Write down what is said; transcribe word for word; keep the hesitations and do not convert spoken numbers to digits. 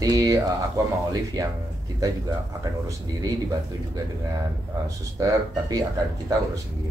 Uh, aku sama Olive yang kita juga akan urus sendiri, dibantu juga dengan uh, suster, tapi akan kita urus sendiri.